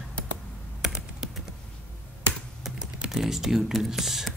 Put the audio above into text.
Test utils.